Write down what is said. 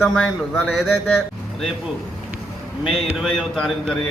ఇవాళ ఏదైతే రేపు మే 20వ తారీఖు జరిగే.